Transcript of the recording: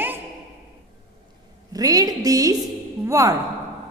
Read this word.